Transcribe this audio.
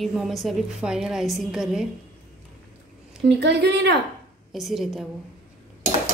मोहम्मद साहब एक final icing कर रहे हैं। निकल क्यों नहीं रहा? ऐसे ही रहता है वो।